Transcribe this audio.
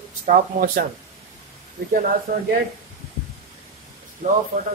Stop motion. You can also get slow photo.